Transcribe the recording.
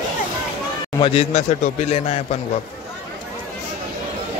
मस्जिद में से टोपी लेना है अपन को अब।